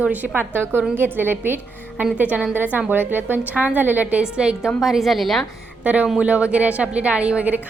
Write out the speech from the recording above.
थोडीशी पातळ करून घेतलेले पीठ आणि त्याच्यानंतरच आंबोळ्या केल्यात, पण छान झालेल्या, टेस्टला एकदम भारी झालेल्या. तर मुलं वगैरे अशी आपली डाळी वगैरे.